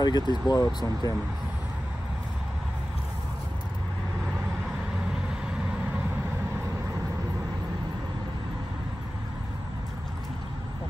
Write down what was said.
To get these blow-ups on camera.